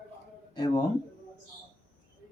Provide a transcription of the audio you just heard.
এবং।